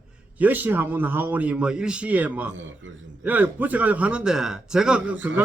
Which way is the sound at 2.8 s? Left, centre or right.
Right.